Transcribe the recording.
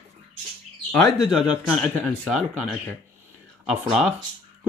هاي الدجاجات كان عندها انسال وكان عندها افراخ.